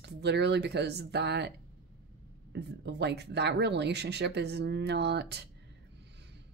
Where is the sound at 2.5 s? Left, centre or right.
Right.